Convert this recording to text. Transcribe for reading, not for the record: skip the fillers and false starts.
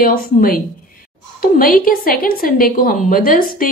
Of May. तो मई के second Sunday को हम मदर्स डे।